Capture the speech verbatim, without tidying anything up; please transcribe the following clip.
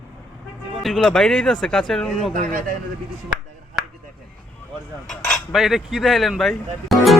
এগুলো বাইরেই যাচ্ছে কাচের মধ্যে। দেখেন, এই যে বিদেশি মাল দেখেন, হাতে দেখেন অরিজিনালটা। ভাই, এটা কি দেখাইলেন ভাই?